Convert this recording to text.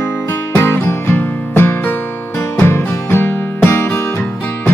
(no speech)